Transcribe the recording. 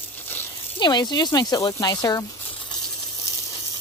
Anyways, it just makes it look nicer.